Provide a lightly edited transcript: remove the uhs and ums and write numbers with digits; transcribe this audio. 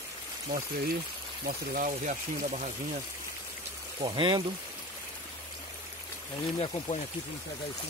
Mostre aí, mostre lá o riachinho da barraginha correndo. Aí me acompanha aqui para não pegar isso.